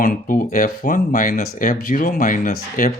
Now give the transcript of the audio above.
Two F one minus F zero minus F.